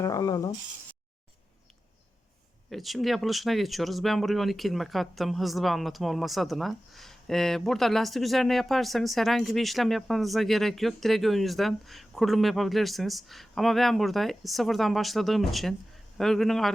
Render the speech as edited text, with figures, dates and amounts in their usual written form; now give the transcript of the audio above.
Alalım. Evet, şimdi yapılışına geçiyoruz. Ben buraya 12 ilmek attım hızlı bir anlatım olması adına. Burada lastik üzerine yaparsanız herhangi bir işlem yapmanıza gerek yok. Direkt ön yüzden kurulum yapabilirsiniz. Ama ben burada sıfırdan başladığım için örgünün